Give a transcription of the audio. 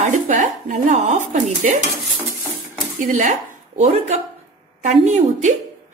அடுப்பை நல்லா ஆஃப் பண்ணிட்டு இதுல 1 கப் தண்ணியை ஊத்தி.